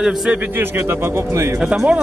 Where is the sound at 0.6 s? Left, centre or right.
Right.